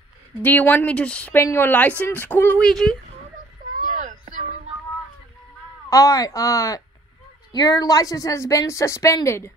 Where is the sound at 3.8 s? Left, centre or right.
Right.